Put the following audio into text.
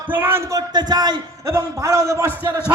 প্রমাণ করতে চাই এবং ভারতবর্ষের।